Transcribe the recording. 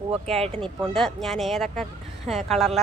പൂവൊക്കെ ആയിട്ട് നിൽപ്പുണ്ട്. ഞാൻ ഏതൊക്കെ കളറിലാണ്.